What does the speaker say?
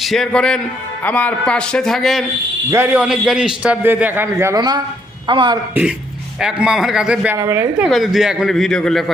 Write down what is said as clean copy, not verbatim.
Share করেন, আমার পাশে থাকেন। গাড়ি অনেক গাড়ি স্টার্ট দিয়ে দেখান গেল না। আমার এক মামার কাছে বেড়া বেড়াই তো 2-1 মিনিট ভিডিও করলে।